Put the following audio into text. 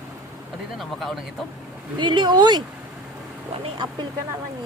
Adi na makaon ng ito. Dili oy. Wa nay apil ka na lang.